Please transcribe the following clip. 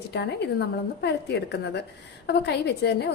വെച്ചിട്ടാണ് ഇത് നമ്മളൊന്ന് പരത്തിയെടുക്കുന്നത്. അപ്പോൾ കൈ വെച്ച് തന്നെ.